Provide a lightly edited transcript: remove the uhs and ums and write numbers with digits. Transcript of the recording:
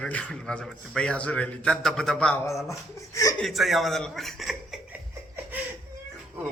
माझं म्हणते बाई हसू राहिली, त्यात दब दबा आवाज आला, हिचाही आवाज आला.